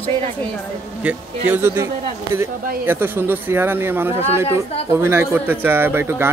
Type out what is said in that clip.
কেউ যদি এত সুন্দর চেহারা নিয়ে মানুষ আসলে একটু অভিনয় করতে চায় বা একটু গান।